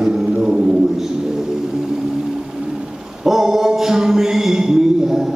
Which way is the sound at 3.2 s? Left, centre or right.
Centre.